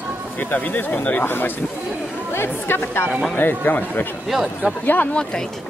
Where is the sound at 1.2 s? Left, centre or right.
Left.